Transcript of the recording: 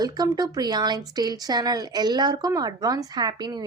Welcome to Priya lifestyle channel. எல்லாருக்கும் advance happy new.